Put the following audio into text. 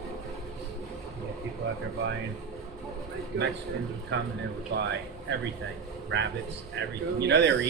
Yeah, people out there buying. Mexicans would come and they would buy everything, rabbits, everything. You know they were